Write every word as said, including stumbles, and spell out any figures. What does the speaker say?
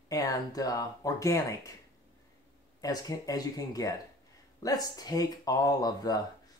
and uh, organic as, can, as you can get. Let's take all of the